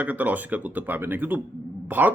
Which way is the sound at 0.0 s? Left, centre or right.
Right.